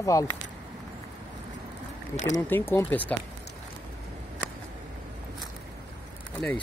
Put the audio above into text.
Cavalo. Porque não tem como pescar. Olha isso.